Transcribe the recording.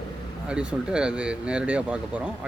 அப்படின்னு சொல்லிட்டு அது நேரடியாக பார்க்க போகிறோம்.